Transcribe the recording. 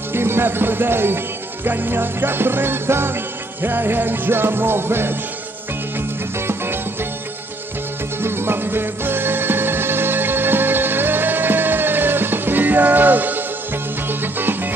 I me fredei, che gnanca 30 ann e a è già mo vecc. Ma me vecchia.